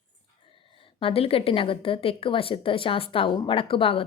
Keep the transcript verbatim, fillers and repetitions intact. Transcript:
മതിൽക്കെട്ടിനകത്ത് തെക്ക് വശത്ത് ശാസ്താവും വടക്കുഭാഗത്ത്.